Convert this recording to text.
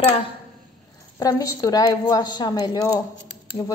Pra misturar, eu vou achar melhor, eu vou